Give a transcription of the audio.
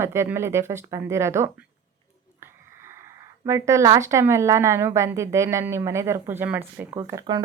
ಮದುವೆ ಆದಮೇಲೆ ಇದೇ ಫಸ್ಟ್ ಬಂದಿರೋದು. ಬಟ್ ಲಾಸ್ಟ್ ಟೈಮೆಲ್ಲ ನಾನು ಬಂದಿದ್ದೆ, ನಾನು ನಿಮ್ಮ ಮನೆದವ್ರಿಗೆ ಪೂಜೆ ಮಾಡಿಸ್ಬೇಕು, ಕರ್ಕೊಂಡು.